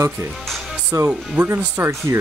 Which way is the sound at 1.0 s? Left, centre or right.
Right.